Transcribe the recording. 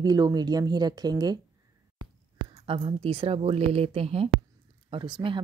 भी लो मीडियम ही रखेंगे। अब हम तीसरा बोल ले लेते हैं और उसमें हम